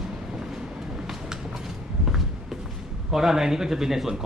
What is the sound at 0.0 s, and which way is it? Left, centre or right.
Train, centre.